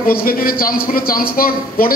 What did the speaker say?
Post গ্রাজুয়েটে chance পেলো, chance পাওয়ার পরে।